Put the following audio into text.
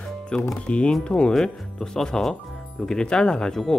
조금 긴 통을 또 써서 여기를 잘라 가지고.